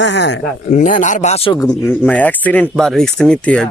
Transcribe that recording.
হ্যাঁ হ্যাঁ নেন, আর বাসক অ্যাক্সিডেন্ট বা রিস্ক নিতে হয়।